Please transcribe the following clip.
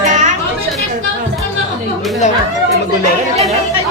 Yun lang. Magulo.